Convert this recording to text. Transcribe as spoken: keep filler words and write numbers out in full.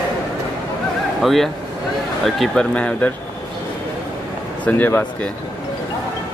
हो गया। और कीपर में है उधर संजय बास्के।